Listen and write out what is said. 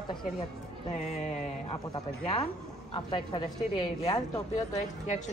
Τα χέρια από τα παιδιά, από τα εκπαιδευτήρια Ηλιάδη, το οποίο το έχει φτιάξει.